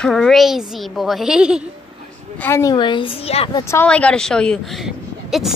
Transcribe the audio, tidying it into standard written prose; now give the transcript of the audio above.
Crazy boy. Anyways, yeah, that's all I gotta show you. It's